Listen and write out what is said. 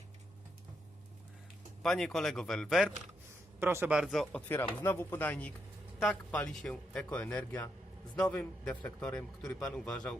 Panie kolego Welwer, proszę bardzo, otwieram znowu podajnik. Tak pali się ekoenergia z nowym deflektorem, który pan uważał.